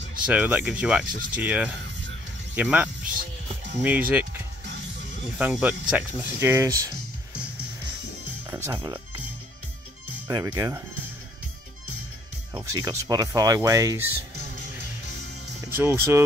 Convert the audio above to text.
So that gives you access to your maps, music, your phonebook, text messages. Let's have a look. There we go. Obviously you've got Spotify, Waze. It's also